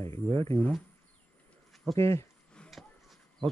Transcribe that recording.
Weird, you know. Okay.